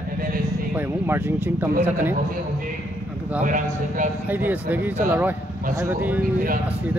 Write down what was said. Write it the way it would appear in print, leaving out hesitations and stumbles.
ꯑꯩꯈꯣꯏ ꯑꯃꯨꯛ ꯃꯥꯔꯖꯤꯡ ꯆꯤꯡ ꯇꯝꯅ ꯆꯠꯀꯅꯤ। ꯑꯗꯨꯒ ꯑꯩꯗꯤ ꯑꯁꯤꯗꯒꯤ ꯆꯠꯂꯔꯣꯏ, ꯍꯥꯏꯕꯗꯤ ꯑꯁꯤꯗ।